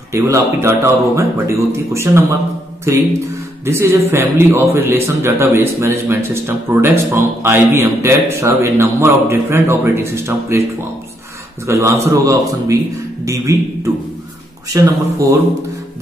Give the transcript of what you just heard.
Table आपकी data और रो में बटी होती है। Question number 3, this is a family of a relation database management system products from IBM that serve a number of different operating system platforms. इसका जो answer होगा option B, DB2। Question number 4,